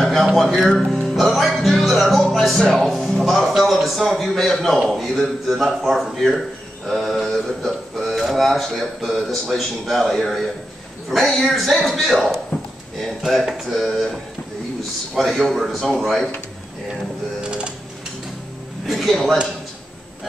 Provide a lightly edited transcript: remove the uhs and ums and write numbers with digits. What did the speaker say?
I've got one here that I'd like to do that I wrote myself about a fellow that some of you may have known. He lived not far from here, lived up, actually up Desolation Valley area. For many years, his name was Bill. In fact, he was quite a yodeler in his own right, and he became a legend.